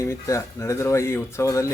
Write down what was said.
ನಿಮಿತ್ತ ನಡೆದಿರುವ ಈ ಉತ್ಸವದಲ್ಲಿ.